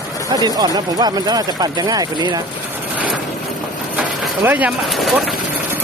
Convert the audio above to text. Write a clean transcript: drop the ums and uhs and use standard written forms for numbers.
ถ้าดินอ่อนนะผมว่ามันน่าจะปั่นจะง่ายกว่านี้นะ เลยยำกด